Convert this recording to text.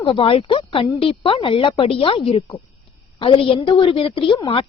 உங்க வாழ்க்கை கண்டிப்பா நல்லபடியா இருக்கும். அதுல எந்த ஒரு விதத்திலையும் மாற்றம்.